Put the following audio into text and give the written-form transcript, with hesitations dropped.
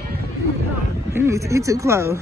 He too close.